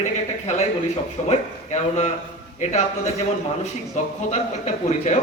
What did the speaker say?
এটাকে একটা খেলাই বলি সবসময়, কেননা এটা আপনাদের যেমন মানসিক দক্ষতার একটা পরিচয়।